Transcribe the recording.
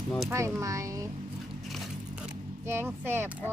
ไฟไหม้ แกงแซ่บ